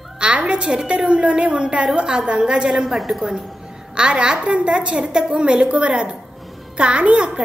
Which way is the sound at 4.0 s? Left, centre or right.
Right.